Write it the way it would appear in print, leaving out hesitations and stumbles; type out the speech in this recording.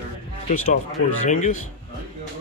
Kristaps Porzingis.